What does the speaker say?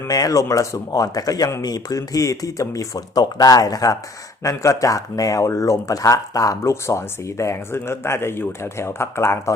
แม้ลมมรสุมอ่อนแต่ก็ยังมีพื้นที่ที่จะมีฝนตกได้นะครับ นั่นก็จากแนวลมปะทะตามลูกศรสีแดง ซึ่งน่าจะอยู่แถวแถวภาคกลางตอน